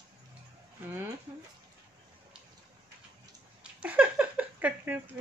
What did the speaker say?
Ka-cute.